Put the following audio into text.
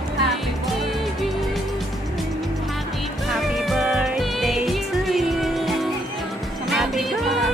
Happy birthday to you. Happy birthday.